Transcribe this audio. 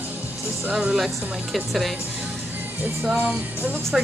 Just relaxing my kit today. It looks like.